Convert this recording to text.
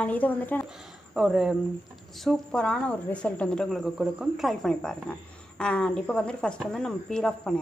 And இதை வந்துட்டு ஒரு சூப்பரான ஒரு ரிசல்ட் வந்துட்டு உங்களுக்கு கொடுக்கும். ட்ரை பண்ணி பாருங்கள். அண்ட் இப்போ வந்துட்டு ஃபஸ்ட் வந்து நம்ம பீல் ஆஃப் பண்ணி.